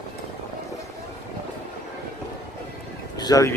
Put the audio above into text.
Güzel bir